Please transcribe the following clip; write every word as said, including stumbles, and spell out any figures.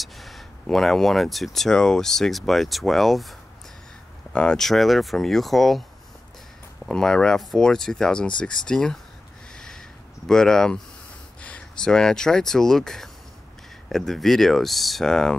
When I wanted to tow six by twelve uh, trailer from U-Haul on my RAV four two thousand sixteen. But um, so I tried to look at the videos um,